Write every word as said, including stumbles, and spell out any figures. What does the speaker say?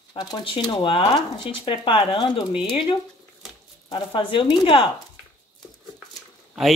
Para continuar, a gente preparando o milho para fazer o mingau. Aí.